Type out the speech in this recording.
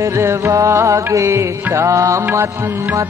වාගේ තාමත්.